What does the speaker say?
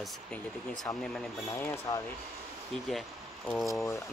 सकते हैं। ये देखिए सामने मैंने बनाए हैं सारे, ठीक है। और।